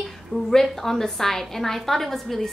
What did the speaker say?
Ripped on the side, and I thought it was really